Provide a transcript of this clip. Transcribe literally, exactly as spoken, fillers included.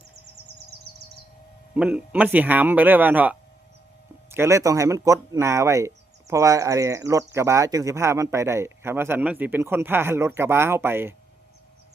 มันมันสิหามไปเลยว่าซั่นเถาะ ก็เลยต้องให้มันกดหน้าไว้ เพราะว่าอะไรรถกระบะจึงสิพามันไปได้ครับว่าซั่นมันสิเป็นคนพารถกระบะเฮาไป